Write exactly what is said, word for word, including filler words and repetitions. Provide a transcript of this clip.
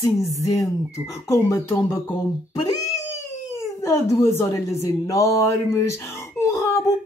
Cinzento, com uma tromba comprida, duas orelhas enormes, um rabo.